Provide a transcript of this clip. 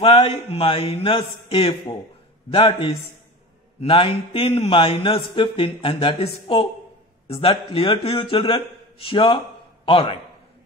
A5 minus A4, that is 19 minus 15, and that is 4. Is that clear to you, children? Sure? Alright.